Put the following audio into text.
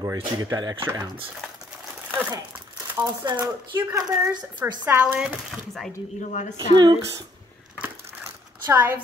You get that extra ounce. Okay. Also, cucumbers for salad, because I do eat a lot of salad. Cukes. Chives.